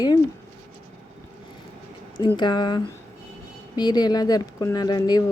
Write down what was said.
ఇంకా మీరు ఎలా జరుపుకున్నారండి?